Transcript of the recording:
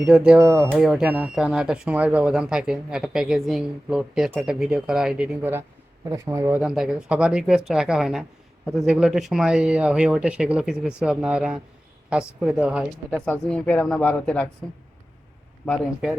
Video দেওয়া হয়ে ওঠে না, কারণ একটা সময়ের ব্যবধান থাকে, একটা packaging, load test, একটা ভিডিও করা, এডিটিং করা, একটা সময় ব্যবধান থাকে। সবার রিকোয়েস্ট রাখা হয় না, হয়তো যেগুলো একটু সময় হয়ে ওঠে সেগুলো কিছু কিছু আপনার কাজ করে দেওয়া হয়। এটা চার্জিং এম্পিয়ার আপনার 12-তে রাখছি, 12 এম্পিয়ার।